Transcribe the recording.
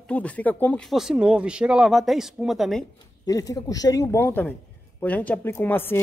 Tudo fica como que fosse novo. E chega a lavar até espuma também. Ele fica com cheirinho bom também. Depois a gente aplica um maciente.